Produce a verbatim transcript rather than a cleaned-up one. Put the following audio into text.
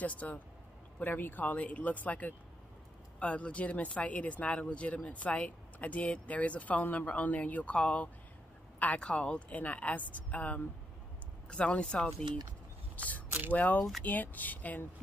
Just a whatever you call it. It looks like a, a legitimate site. It is not a legitimate site. I did. There is a phone number on there, and you'll call. I called and I asked, um, because I only saw the twelve inch and